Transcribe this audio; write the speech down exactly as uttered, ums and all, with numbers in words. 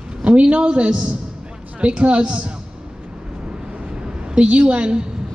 And we know this because the U N.